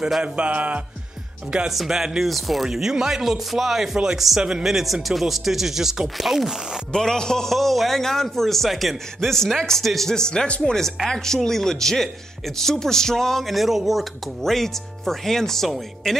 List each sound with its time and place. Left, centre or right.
0.2 s a sound: right
1.7 s a man's voice: centre
6.9 s a man's voice: centre
7.4 s a man's voice: centre; by 10.6 s left
10.6 s a man's voice: centre
14.4 s a man's voice: centre